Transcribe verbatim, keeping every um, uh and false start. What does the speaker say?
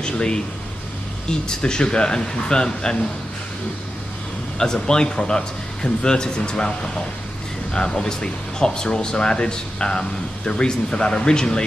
Actually eat the sugar and confirm and as a byproduct convert it into alcohol. Um, obviously, hops are also added. Um, the reason for that originally.